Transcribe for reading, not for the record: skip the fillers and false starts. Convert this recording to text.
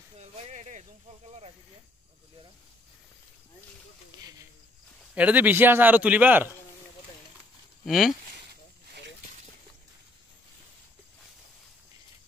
Eçé de bicí asé aró tulibar.